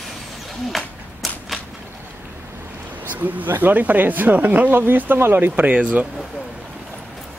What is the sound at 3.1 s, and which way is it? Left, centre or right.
Speech, right.